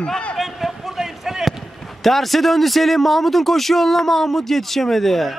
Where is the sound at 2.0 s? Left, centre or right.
Centre.